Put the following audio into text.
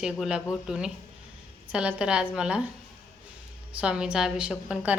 गुलाब ओटून. चला तर आज मला स्वामीचा अभिषेक पण करा.